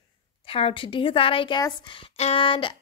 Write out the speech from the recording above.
how to do that, I guess. And